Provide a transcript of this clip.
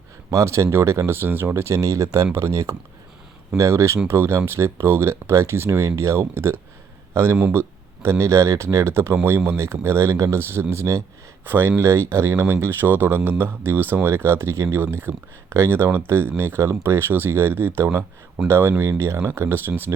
March 5ഓടെ കണ്ടസ്റ്റൻസിനോട് ചെന്നൈയിലെത്താൻ പറഞ്ഞേക്കും. Inauguration പ്രോഗ്രാംസിലെ പ്രാക്ടീസിനു വേണ്ടിയാവും ഇത്. അതിനു മുമ്പ് തന്നെ ലാലേട്ടന്റെ അടുത്ത പ്രൊമോയും വന്നേക്കും. ഏതായാലും കണ്ടസ്റ്റൻസിനെ ഫൈനലായി അറിയണമെങ്കിൽ ഷോ തുടങ്ങുന്ന ദിവസം വരെ കാത്തിരിക്കേണ്ടി വന്നേക്കും. കഴിഞ്ഞ തവണത്തേക്കാളും പ്രേക്ഷക സ്വീകാര്യത ഇത്തവണ ഉണ്ടാവാൻ വേണ്ടിയാണ് കണ്ടസ്റ്റൻസിന്റെ.